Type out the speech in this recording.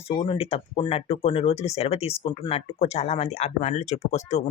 Show నుండి తప్పుకున్నట్టు, కొన్ని రోజులు సెలవు తీసుకుంటున్నట్టు చాలామంది అభిమానులు చెప్పుకొస్తూ.